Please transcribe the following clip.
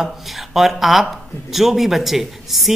और आप जो भी बच्चे